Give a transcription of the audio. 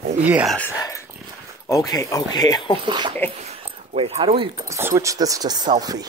Yes. Okay. Wait, how do we switch this to selfie?